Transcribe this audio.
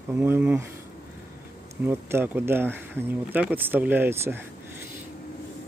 По-моему, вот так вот, да. Они вот так вот вставляются.